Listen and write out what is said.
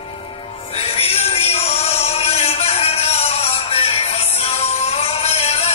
तेरी नदियों में बह जावां, तेरी फसलों में।